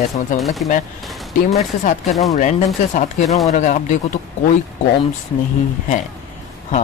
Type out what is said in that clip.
ऐसा मत समझना कि मैं टीममेट्स के साथ खेल रहा हूँ, रैंडम के साथ खेल रहा हूँ। और अगर आप देखो तो कोई कॉम्स नहीं है। हाँ।